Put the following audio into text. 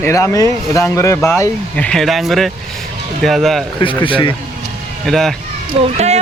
এটা আমি, এটা আঙ্গুরে ভাই, এটা আঙ্গুরে দেখা যায় খুশখুশি। এটা।